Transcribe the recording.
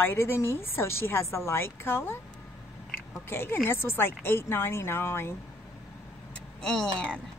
Whiter than me, so she has the light color. Okay, and this was like $8.99. And